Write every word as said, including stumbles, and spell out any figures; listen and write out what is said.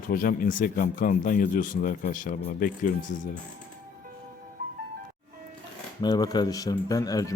Hocam Instagram kanalından yazıyorsunuz arkadaşlar bana. Bekliyorum sizleri. Merhaba kardeşlerim, ben Ercüment.